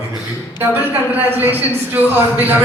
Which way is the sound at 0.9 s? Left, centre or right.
Right.